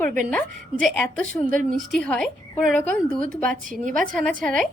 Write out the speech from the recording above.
করবেন না যে এত সুন্দর মিষ্টি হয় কোনো রকম দুধ বা চিনি বা ছানা ছাড়াই।